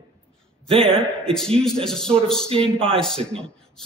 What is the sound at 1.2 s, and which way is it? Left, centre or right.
A man's voice, centre.